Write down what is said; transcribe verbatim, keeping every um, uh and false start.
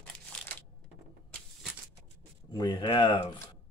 We have